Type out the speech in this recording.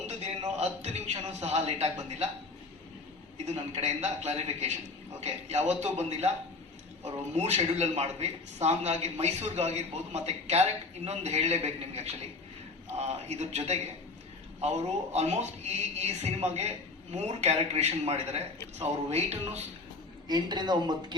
ಒಂದು ದಿನ 10 ನಿಮಿಷನೂ ಸಹ ಲೇಟಾಗಿ ಬಂದಿಲ್ಲ. ಇದು ನನ್ನ ಕಡೆಯಿಂದ ಕ್ಲಾರಿಫಿಕೇಶನ್. ಓಕೆ, ಯಾವತ್ತೂ ಬಂದಿಲ್ಲ ಅವರು. ಮೂರು ಶೆಡ್ಯೂಲಲ್ಲಿ ಮಾಡಿದ್ವಿ. ಸಾಂಗ್ ಆಗಿ ಮೈಸೂರಿಗಾಗಿರ್ಬೋದು ಮತ್ತು ಕ್ಯಾರೆಕ್ಟರ್ ಇನ್ನೊಂದು ಹೇಳಲೇಬೇಕು ನಿಮ್ಗೆ ಆ್ಯಕ್ಚುಲಿ. ಇದ್ರ ಜೊತೆಗೆ ಅವರು ಆಲ್ಮೋಸ್ಟ್ ಈ ಸಿನಿಮಾಗೆ ಮೂರು ಕ್ಯಾರೆಕ್ಟರೇಷನ್ ಮಾಡಿದ್ದಾರೆ. ಸೊ ಅವ್ರ ವೆಯ್ಟನ್ನು 8ರಿಂದ 9.